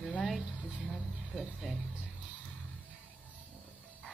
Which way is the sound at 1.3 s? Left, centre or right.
Centre.